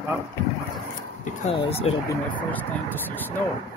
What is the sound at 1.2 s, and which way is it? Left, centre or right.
Speech, left.